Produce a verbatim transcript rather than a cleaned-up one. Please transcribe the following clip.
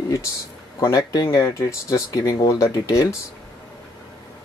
It's connecting and it's just giving all the details.